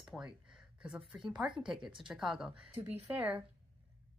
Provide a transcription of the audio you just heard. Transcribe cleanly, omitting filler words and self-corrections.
Point because of freaking parking tickets in Chicago. To be fair,